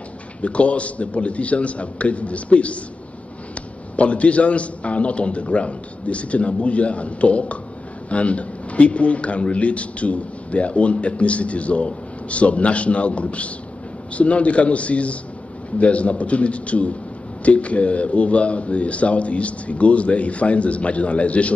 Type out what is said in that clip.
Because the politicians have created the space. Politicians are not on the ground. They sit in Abuja and talk, and people can relate to their own ethnicities or subnational groups. So Nnamdi Kanu sees there's an opportunity to take over the Southeast. He goes there, he finds there's marginalization.